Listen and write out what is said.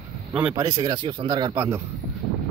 No me parece gracioso andar garpando.